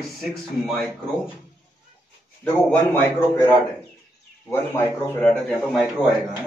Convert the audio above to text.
6 micro, देखो 1 microfarad है, 1 microfarad है, तो यहाँ पर माइक्रो आएगा, है ना।